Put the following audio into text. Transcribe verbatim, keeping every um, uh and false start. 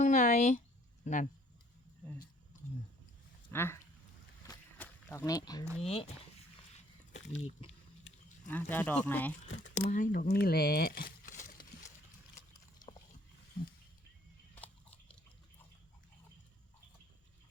ข้างใน นั่น มา ดอกนี้ นี้ อีก อ่ะจะเอาดอกไหน ไม้ดอกนี่แหละ